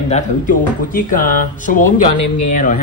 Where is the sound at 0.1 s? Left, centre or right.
Left.